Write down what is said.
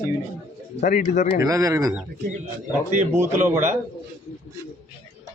Sir, ఇటు జరగండి. ఇలా జరిగింది సార్. ప్రతి బూత్లో కూడా.